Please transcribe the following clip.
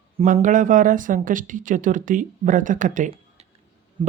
ಮಂಗಳವಾರ ಸಂಕಷ್ಟಿ ಚತುರ್ಥಿ ವ್ರತಕಥೆ.